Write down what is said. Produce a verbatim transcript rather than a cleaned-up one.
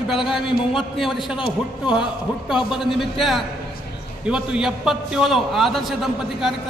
ಬೆಳಗಾವಿ ಮೂವತ್ತನೇ ವರ್ಷದ ಹುಟ್ಟು ಹುಟ್ಟು ಹಬ್ಬದ ನಿಮಿತ್ತ ಇವತ್ತು ಎಪ್ಪತ್ತೇಳು ಆದರ್ಶ ದಂಪತಿ ಕಾರ್ಯಕ್ರಮ.